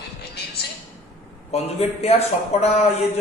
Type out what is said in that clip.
লেন্সে? Conjugate pair সবকটা ইয়ের।